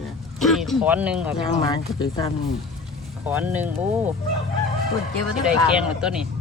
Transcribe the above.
นี่ขอนหนึ่งค่ะพี่น้อง ย่างมันก็ไปซ้ำนี่ ขอนหนึ่งโอ้ คุณเก็บไว้ สิได้แกงแล้วตัวนี้